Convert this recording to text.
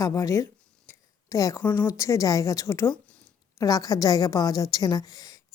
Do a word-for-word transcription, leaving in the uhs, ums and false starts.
খাবারের। তো এখন হচ্ছে জায়গা ছোট, রাখার জায়গা পাওয়া যাচ্ছে না।